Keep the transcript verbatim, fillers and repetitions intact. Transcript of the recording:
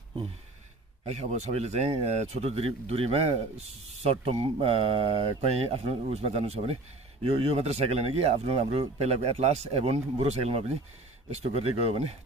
है। अब सबैले चाहिँ छोटो दूरी दूरीमा सर्ट टर्म कहीँ आफ्नो उसमा जानु छ भने यो यो मात्र साइकल होइन कि आफ्नो हाम्रो पहिलाको एटलास एभोन बुढो साइकलमा पनि यस्तो गर्दै गयो भने।